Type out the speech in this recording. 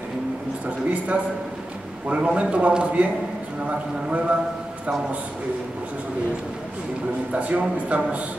En nuestras revistas. Por el momento vamos bien, es una máquina nueva, estamos en proceso de implementación, estamos